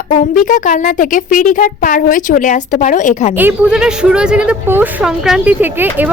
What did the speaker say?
অম্বিকা কালনা থেকে ফেরিঘাট পার হয়ে চলে আসতে পারো এখানে। এই পুজোটা শুরু হয়েছে কিন্তু পৌষ সংক্রান্তি থেকে। এবং